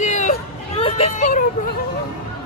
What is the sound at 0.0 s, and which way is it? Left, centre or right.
Hubbub, left.